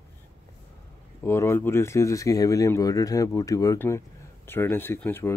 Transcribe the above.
Overall पूरी sleeves इसकी heavily embroidered है बूटी वर्क में, thread and sequence work.